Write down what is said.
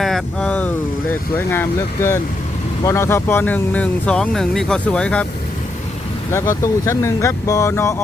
8 เออเลขสวยงามเหลือเกินบนทป1121นี่ก็สวยครับ แล้วก็ตู้ชั้นหนึ่งครับบนอ.